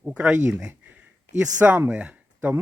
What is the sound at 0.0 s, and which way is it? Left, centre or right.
Speech, centre.